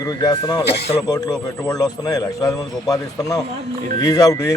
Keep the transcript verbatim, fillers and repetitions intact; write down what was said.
అభివృద్ధి చేస్తున్నాం, లక్షల కోట్లు పెట్టుబడులు వస్తున్నాయి, లక్షలాది మందికి ఉపాధి ఇస్తున్నాం. ఇది is of doing.